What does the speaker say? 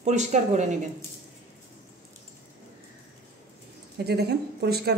পরিষ্কার করে নেবেন। এই যে দেখেন পরিষ্কার।